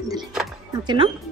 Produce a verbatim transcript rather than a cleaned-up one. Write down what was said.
¿No que no?